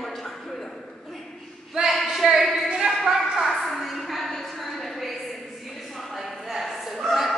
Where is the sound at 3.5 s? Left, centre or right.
Centre.